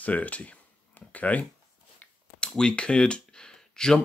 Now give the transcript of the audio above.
30. Okay, we could jump